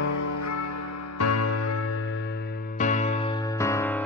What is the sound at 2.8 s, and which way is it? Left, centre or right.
Music, left.